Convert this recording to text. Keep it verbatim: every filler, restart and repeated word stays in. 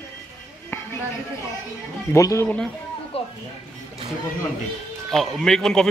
बोल दो जो बोलना है। Make one coffee.